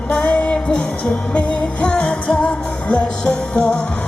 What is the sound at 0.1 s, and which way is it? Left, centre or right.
Music, centre.